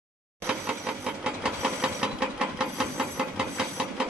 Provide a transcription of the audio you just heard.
(no speech)